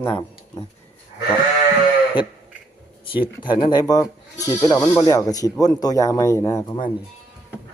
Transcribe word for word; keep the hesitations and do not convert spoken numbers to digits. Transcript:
น้ำนะ ก็ เฮ็ด ฉีดถ้านั้นใดบ่ฉีดไปแล้วมันบ่แล้วก็ฉีดวนตัวยาใหม่นะประมาณนี้